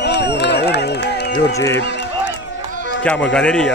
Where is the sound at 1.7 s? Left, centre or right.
Left.